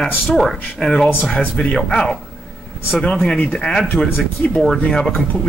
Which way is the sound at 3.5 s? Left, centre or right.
Centre.